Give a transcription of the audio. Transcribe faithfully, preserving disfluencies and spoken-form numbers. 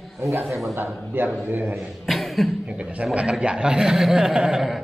Enggak, saya bentar biar yang kerja. Saya mau nggak kerja.